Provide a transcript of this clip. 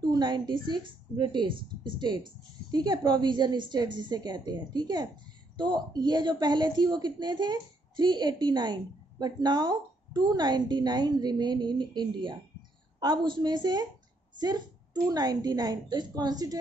296 British states, ठीक है, provision states जिसे कहते हैं, ठीक है। तो ये जो पहले थी वो कितने थे? 389, but now 299 remain in India. अब उसमें से सिर्फ 299। तो इस कॉन्स्टिट्यूएंट।